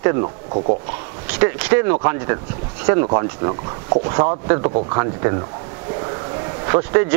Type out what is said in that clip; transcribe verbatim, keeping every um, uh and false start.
てるの、ここ来て、来てるの感じてる、来てるの感じてるの、こう触ってるとこ感じてるの。そして。